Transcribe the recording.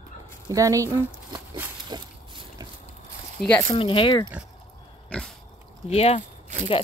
You done eating? You got some in your hair? Yeah, you got